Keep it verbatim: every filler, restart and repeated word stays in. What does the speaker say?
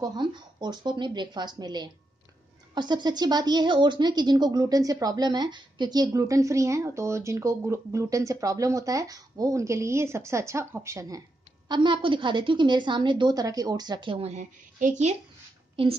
को हम ओट्स को अपने ब्रेकफास्ट में लें। और सबसे अच्छी बात यह है ओट्स में कि जिनको ग्लूटेन से प्रॉब्लम है, क्योंकि ये ग्लूटेन फ्री हैं, तो जिनको ग्लूटेन से प्रॉब्लम होता है वो उनके लिए ये सबसे अच्छा ऑप्शन है। अब मैं आपको दिखा देती हूँ कि मेरे सामने दो तरह के ओट्स रखे हुए हैं। एक ये।